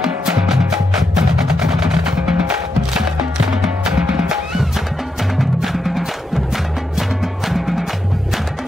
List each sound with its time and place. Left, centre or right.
0.0 s music: centre
5.4 s music: centre